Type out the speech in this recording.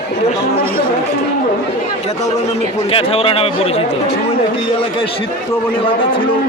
কেথাউরা নামে পরিচিত। ক্যাথাওরা নামে পরিচিত। সময় নাকি এই এলাকায় শীতপ্রবণ এলাকা ছিল।